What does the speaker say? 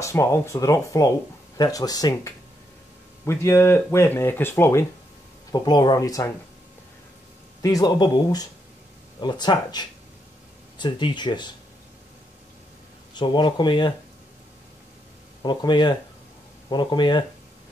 Small, so they don't float, they actually sink. With your Wavemakers flowing, they'll blow around your tank. These little bubbles will attach to the detritus. So one will come here, one will come here, one will come here.